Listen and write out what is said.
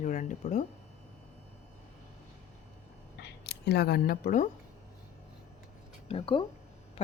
చూడండి. ఇప్పుడు ఇలాగ అన్నప్పుడు మనకు.